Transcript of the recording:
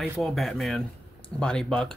Knightfall Batman body buck.